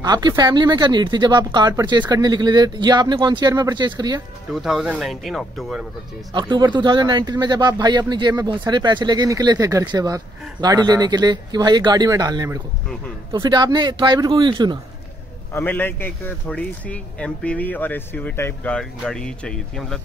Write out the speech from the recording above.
आपकी फैमिली में क्या नीड थी जब आप कार परचेज करने निकले थे? ये आपने कौन सी ईयर में परचेज करी है? 2019 अक्टूबर में परचेज। अक्टूबर 2019 में जब आप भाई अपनी जेब में बहुत सारे पैसे लेके निकले थे घर से बाहर गाड़ी लेने के लिए कि भाई ये गाड़ी में डालने मेरे को, तो फिर आपने ट्राइबर को क्यों चुना? हमें लाइक एक थोड़ी सी MPV और SUV type गाड़ी ही चाहिए थी, मतलब।